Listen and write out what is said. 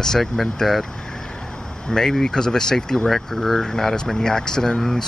A segment that maybe because of its safety record, not as many accidents.